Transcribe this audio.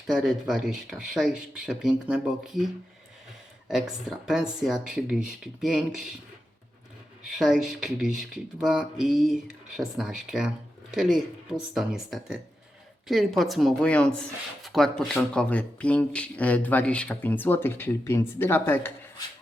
4, 26, przepiękne boki. Ekstra pensja 35, 6, 32 i 16, czyli pusto niestety. Czyli podsumowując, wkład początkowy 5, 25 zł, czyli 5 zdrapek.